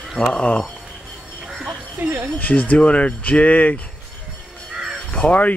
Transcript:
Uh-oh. She's doing her jig. Party.